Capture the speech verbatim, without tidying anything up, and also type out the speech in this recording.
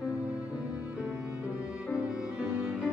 (no speech)